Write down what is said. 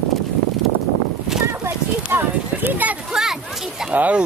ჭიტა, ჭიტა თქვა, ჭიტა. არ.